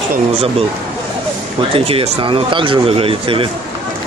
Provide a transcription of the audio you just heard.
Но забыл. Вот интересно, оно так же выглядит или...